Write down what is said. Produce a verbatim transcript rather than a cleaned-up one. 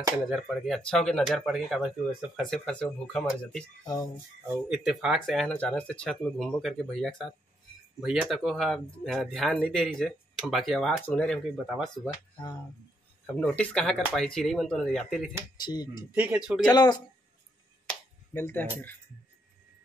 से नजर पड़ गई, अच्छा हो गया नजर पड़ गई, काबर कि वैसे फंसे फंसे वो भूखा मर जाती। और इत्तेफाक से आया ना अचानक से छत में घूमबो करके भैया के साथ, भैया तक वो हाँ ध्यान नहीं दे रही है, बाकी आवाज़ सुने रहे कि बतावा सुबह। हाँ। हम नोटिस कहाँ कर पाई, चिरई मन तो नजर आते रही थे। ठीक ठीक है, छूट गया। चलो मिलते हैं फिर।